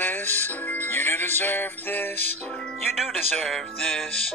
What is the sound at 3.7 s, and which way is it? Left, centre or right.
Music, centre.